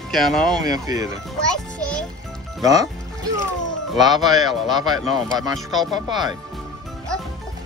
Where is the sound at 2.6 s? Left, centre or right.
Centre.